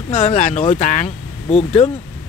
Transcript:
Nó là nội tạng, buồng trứng.